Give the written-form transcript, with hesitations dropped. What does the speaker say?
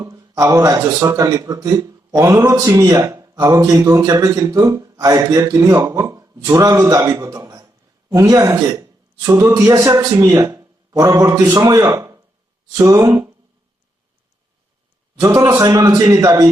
Abo rajyo sorkar ni proti onurodh simiya, abo kintu wngkhe kintu IPFT ni obo joralu dabi bo tongnai. Wngya hwnkhe sudu TSF simiya, poroborti somoyo chwng jotono saimano chini dabi.